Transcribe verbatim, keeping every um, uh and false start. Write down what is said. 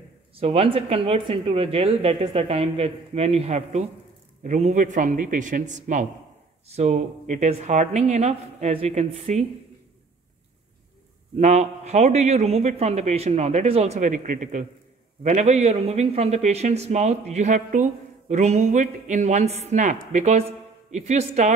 So once it converts into a gel, that is the time when you have to remove it from the patient's mouth. So it is hardening enough, as we can see. Now, how do you remove it from the patient mouth? That is also very critical. Whenever you are removing from the patient's mouth, you have to remove it in one snap, because if you start